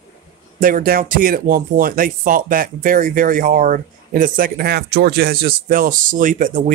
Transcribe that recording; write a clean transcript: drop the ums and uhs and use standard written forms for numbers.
They were down 10 at one point. They fought back very, very hard. In the second half, Georgia has just fell asleep at the wheel.